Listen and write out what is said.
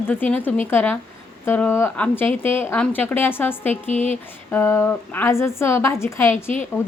पद्धतीनं तुम्ही करा. तर आमच्या इथे आमच्याकडे असं असते की आजच भाजी खायची, उद्या.